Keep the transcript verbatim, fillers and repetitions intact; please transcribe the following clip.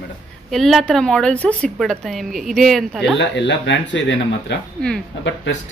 ಎಲ್ಲ ಥರ ಮಾಡೆಲ್ಸು ಸಿಗ್ಬಿಡುತ್ತೆ ನಿಮಗೆ ಇದೇ ಅಂತ. ಎಲ್ಲ ಎಲ್ಲ ಬ್ರ್ಯಾಂಡ್ಸು ಇದೆ ನಮ್ಮ ಹತ್ರ. ಹ್ಮ್. ಬಟ್.